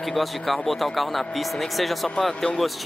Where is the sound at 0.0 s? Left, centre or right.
Centre.